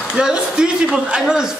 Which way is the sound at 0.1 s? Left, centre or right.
Centre.